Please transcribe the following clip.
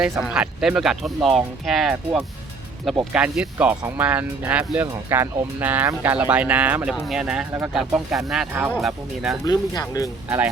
ได้สัมผัสได้มีโอกาสทดลองแค่พวก ระบบการยึดเกาะของมันนะครับเรื่องของการอมน้ำการระบายน้ำอะไรพวกเนี้ยนะ แล้วก็การป้องกันหน้าเท้าของเราพวกนี้นะ ผมลืมอีกอย่างหนึ่ง อะไร